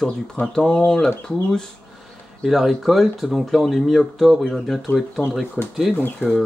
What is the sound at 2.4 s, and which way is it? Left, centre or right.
Speech, centre.